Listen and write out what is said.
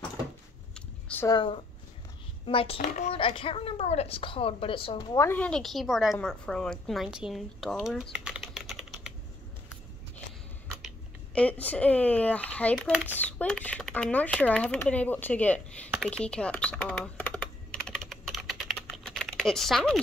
So, my keyboard, I can't remember what it's called, but it's a one-handed keyboard I bought for like $19. It's a hybrid switch. I'm not sure. I haven't been able to get the keycaps off. It sounds